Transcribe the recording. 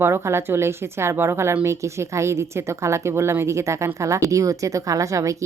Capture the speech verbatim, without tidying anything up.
বড় খালা চলে এসেছে আর বড় খালার মেয়েকে সে খাইয়ে দিচ্ছে। তো খালাকে বললাম এদিকে তাকান খালা, ভিডিও হচ্ছে। তো খালা সবাইকে।